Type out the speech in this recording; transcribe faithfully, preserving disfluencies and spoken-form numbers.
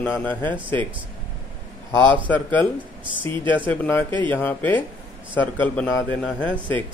बनाना है six. Half circle सी जैसे बना के यहाँ पे सर्कल बना देना है सिक्स।